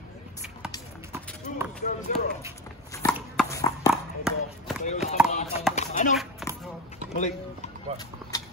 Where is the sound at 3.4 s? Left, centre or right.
Centre.